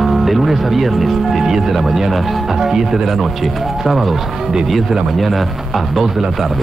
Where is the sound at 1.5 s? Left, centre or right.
Centre.